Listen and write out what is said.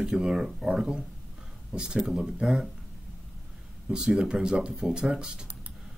Particular article. Let's take a look at that. You'll see that it brings up the full text.